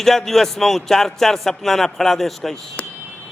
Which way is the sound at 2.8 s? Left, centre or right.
Left.